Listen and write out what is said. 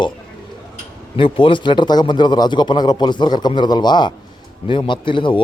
ನೀವು police letter ತಗೊಂಬಂದಿರೋದು, Rajagopal Nagar ಪೊಲೀಸ್ನವ್ರು ಕರ್ಕೊಂಬಂದಿರೋದಲ್ವಾ ನೀವು? ಮತ್ತೆ ಇಲ್ಲಿಂದ.